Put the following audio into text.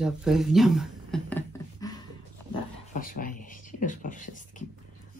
Zapewniam. Dobra, poszła jeść. Już po wszystkim.